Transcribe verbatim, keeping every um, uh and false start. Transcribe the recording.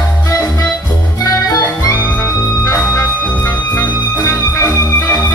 (no speech)